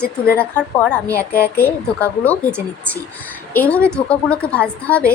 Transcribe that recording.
তুলে রাখার পর আমি একে একে ধোকাগুলোও ভেজে নিচ্ছি। এইভাবে ধোকাগুলোকে ভাজতে হবে।